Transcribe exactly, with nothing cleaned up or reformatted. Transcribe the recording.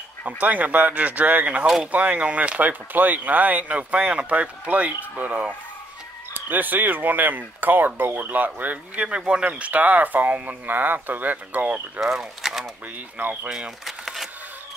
I'm thinking about just dragging the whole thing on this paper plate, and I ain't no fan of paper plates, but uh, this is one of them cardboard, like, well, if you give me one of them styrofoam ones, now I throw that in the garbage. I don't, I don't be eating off them.